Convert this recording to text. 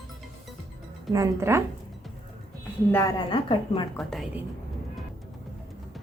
ನಂತರ ದಾರಾನ ಕಟ್ ಮಾಡ್ಕೋತಾ ಇದ್ದೀನಿ.